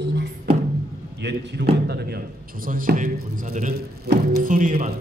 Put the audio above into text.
옛 기록에 따르면 조선시대 군사들은 목소리에.